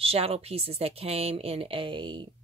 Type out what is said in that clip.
shadow pieces that came in a